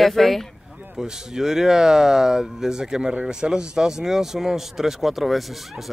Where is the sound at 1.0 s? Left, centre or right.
Centre.